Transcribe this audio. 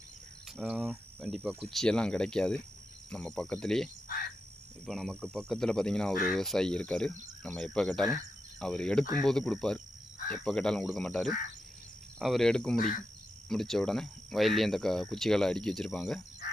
கண்டிப்பாக குச்சியெல்லாம் கிடைக்காது. நம்ம பக்கத்துலேயே இப்போ நமக்கு பக்கத்தில் பார்த்திங்கன்னா ஒரு விவசாயி இருக்கார். நம்ம எப்போ கேட்டாலும் அவர் எடுக்கும்போது கொடுப்பார், எப்போ கேட்டாலும் கொடுக்க மாட்டார். அவர் எடுக்க முடித்த உடனே வயல்லேயே அந்த குச்சிகளை அடுக்கி வச்சுருப்பாங்க.